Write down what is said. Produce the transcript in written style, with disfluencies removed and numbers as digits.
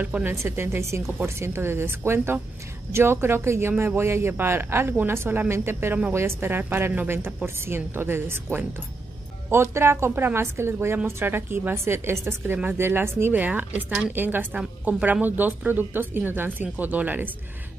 Con el 75% de descuento. Yo creo que yo me voy a llevar algunas solamente, pero me voy a esperar para el 90% de descuento. Otra compra más que les voy a mostrar aquí va a ser estas cremas de las Nivea. Están en gasta, compramos dos productos y nos dan $5.